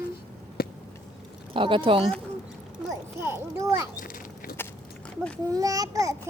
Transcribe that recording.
ทอกระทง เปิดแสงด้วย คุณแม่เปิด